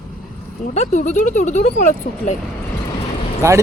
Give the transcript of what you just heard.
मोठा तुडुदुडू तुडुदुडू पळत सुटलंय. गाडी.